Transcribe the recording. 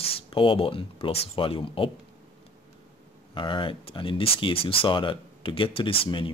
Power button plus volume up. Alright, and in this case you saw that to get to this menu,